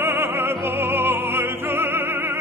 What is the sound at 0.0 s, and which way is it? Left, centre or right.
Music, right.